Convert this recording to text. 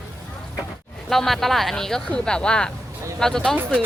เรามาตลาดอันนี้ก็คือแบบว่าเราจะต้องซื้อ